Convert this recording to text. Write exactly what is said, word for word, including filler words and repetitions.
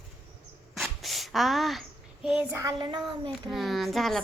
आ. हे झालं ना मम्मी. हां, झाला.